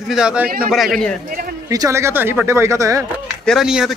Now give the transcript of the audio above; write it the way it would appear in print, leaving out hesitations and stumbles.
इतनी ज्यादा है कि नंबर आएगा नहीं है। पीछे वाले का तो है ही, बर्थडे बॉय का तो है, तेरा नहीं है तो।